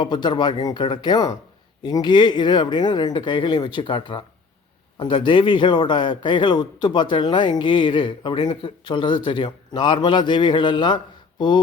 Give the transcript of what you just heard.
புத்திரபாகியம் கிடைக்கும், இங்கேயே இரு அப்படின்னு ரெண்டு கைகளையும் வச்சு காட்டுறா. அந்த தேவிகளோட கைகளை உத்து பார்த்தேன்னா இங்கேயே இரு அப்படின்னு சொல்கிறது தெரியும். நார்மலாக தேவிகளெல்லாம் பூ